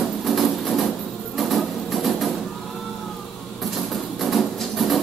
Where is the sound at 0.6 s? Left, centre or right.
Centre.